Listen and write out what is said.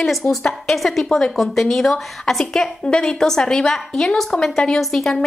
Les gusta este tipo de contenido, así que deditos arriba y en los comentarios díganme.